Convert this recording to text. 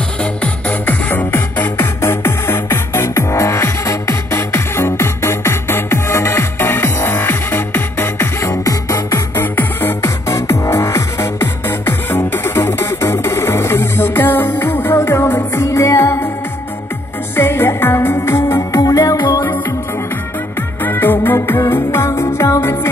深秋的午后多么寂寥，谁也安抚不了我的心跳。多么渴望找个。